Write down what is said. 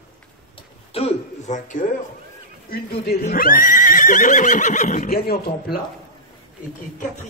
Deux vainqueurs, une d'Odéric qui est gagnante en plat et qui est quatrième.